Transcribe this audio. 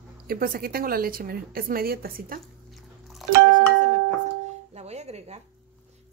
Y pues aquí tengo la leche, miren, es media tacita. A ver si no se me pasa. La voy a agregar.